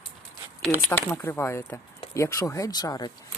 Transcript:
І ось так накриваєте. Якщо геть жарить,